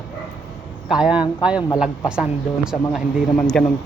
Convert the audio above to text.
Kayang malagpasan doon sa mga hindi naman ganun.